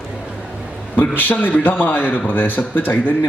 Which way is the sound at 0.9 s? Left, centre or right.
Left.